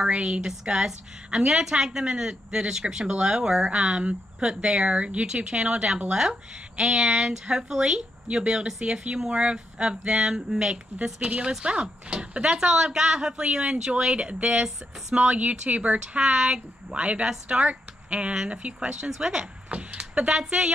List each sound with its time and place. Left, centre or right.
0.1 s a woman's voice: right
15.2 s a woman's voice: right